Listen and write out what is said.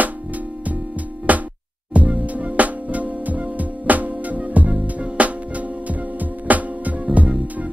(no speech)